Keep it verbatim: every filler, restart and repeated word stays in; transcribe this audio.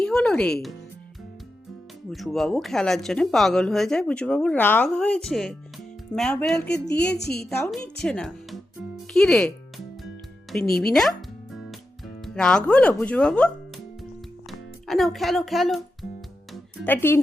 হলো রে? বুচুবাবু খেলার জন্য পাগল হয়ে যায়। বুচুবাবু রাগ হয়েছে, ম্যাও বেড়ালকে দিয়েছি তাও নিচ্ছে না। কি রে, তুই নিবি না? রাগ হলো বুচুবাবু? নাও, খেলো খেলো। তা টিন।